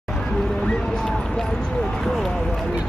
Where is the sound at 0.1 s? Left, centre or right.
Centre.